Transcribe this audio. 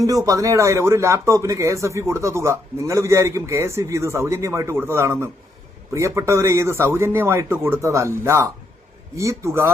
17,000 ഒരു ലാപ്ടോപ്പിന് KSFE കൊടുത്ത തുക. നിങ്ങൾ വിചാരിക്കും KSFE ഇത് സൗജന്യമായിട്ട് കൊടുത്തതാണെന്ന്. പ്രിയപ്പെട്ടവരെ, ഇത് സൗജന്യമായിട്ട് കൊടുത്തതല്ല. ഈ തുക